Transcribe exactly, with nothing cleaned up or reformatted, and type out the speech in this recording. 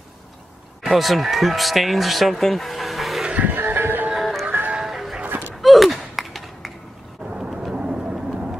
Oh, some poop stains or something?